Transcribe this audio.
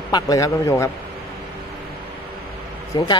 ปักเลยครับท่านผู้ชมครับ เสียงกา